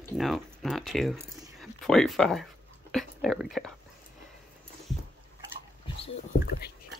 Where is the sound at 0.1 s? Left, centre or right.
Centre.